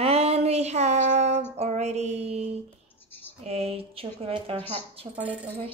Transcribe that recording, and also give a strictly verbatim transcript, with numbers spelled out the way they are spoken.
And we have already a chocolate or hot chocolate over